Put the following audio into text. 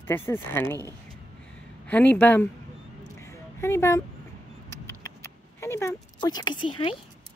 This is Honey. Honey Bum. Honey Bum. Honey Bum. Oh, you can say hi.